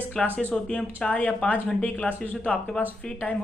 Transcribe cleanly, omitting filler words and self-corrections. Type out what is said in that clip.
Classes होती हैं, 4 या 5 घंटे की क्लासेस होती है, तो आपके पास फ्री टाइम।